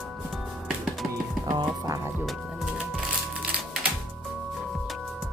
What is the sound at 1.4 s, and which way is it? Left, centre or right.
Music, right.